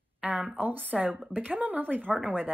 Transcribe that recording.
Also, become a monthly partner with